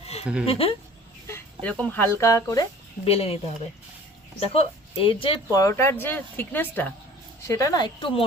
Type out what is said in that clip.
এরকম হালকা করে বেলে নিতে হবে। দেখো এই যে পরোটার যে থিকনেসটা সেটা না একটু।